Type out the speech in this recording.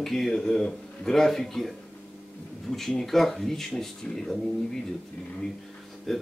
Графики в учениках личности они не видят. И